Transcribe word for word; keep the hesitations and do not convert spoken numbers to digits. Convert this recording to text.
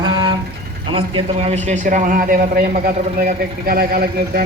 నమస్తే విశ్వేశ్వర మహాదేవ త్రయంబక త్రిపుర కాల కాల.